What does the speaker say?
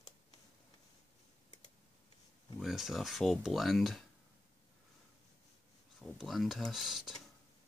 With a full blend test.